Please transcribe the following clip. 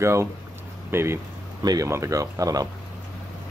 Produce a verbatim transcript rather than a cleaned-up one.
Ago, maybe, maybe a month ago. I don't know.